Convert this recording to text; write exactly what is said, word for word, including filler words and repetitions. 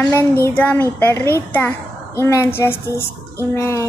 Vendido a mi perrita y me, y me.